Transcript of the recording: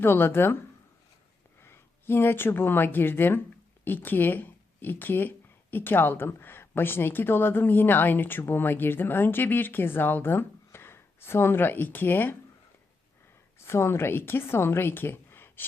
Doladım. Yine çubuğuma girdim. 2 2 2 aldım. Başına 2 doladım. Yine aynı çubuğuma girdim. Önce bir kez aldım. Sonra 2, sonra 2, sonra 2.